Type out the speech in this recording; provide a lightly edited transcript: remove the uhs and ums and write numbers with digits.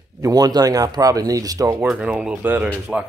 The one thing I probably need to start working on a little better is, like